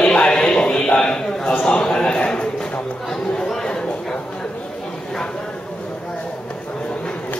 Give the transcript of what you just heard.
ธิบายในผมนี้ตอนเราสอบกันแล้วกัน